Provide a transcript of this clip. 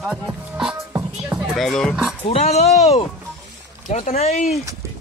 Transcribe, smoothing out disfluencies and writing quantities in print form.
Jurado. ¡Jurado! ¿Ya lo tenéis?